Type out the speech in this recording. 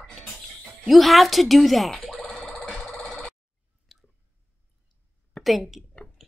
You have to do that. Thank you.